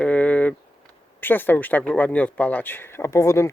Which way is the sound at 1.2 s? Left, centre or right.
Left.